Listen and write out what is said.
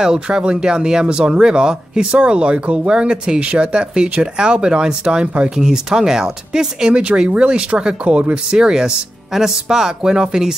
While traveling down the Amazon River, he saw a local wearing a t-shirt that featured Albert Einstein poking his tongue out. This imagery really struck a chord with Sirius, and a spark went off in his